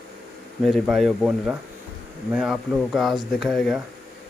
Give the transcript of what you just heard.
मेरे भाइयों বোনেরা, मैं आप लोगों का आज दिखाएगा।